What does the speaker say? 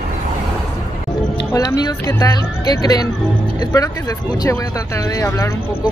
Hola amigos, ¿qué tal? ¿Qué creen? Espero que se escuche, voy a tratar de hablar un poco.